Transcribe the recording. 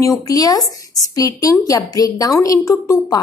Nucleus splitting या breakdown into two.